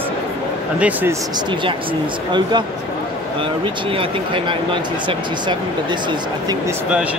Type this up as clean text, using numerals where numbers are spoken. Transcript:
And this is Steve Jackson's Ogre. Originally, I think, came out in 1977, but this is, I think this version.